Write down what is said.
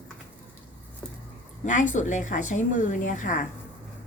ง่ายสุดเลยค่ะ ใช้มือเนี่ยค่ะ